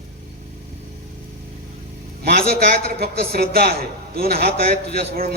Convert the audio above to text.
माझं काय तर फक्त श्रद्धा आहे. दोन हात आहेत तुझ्यासमोर.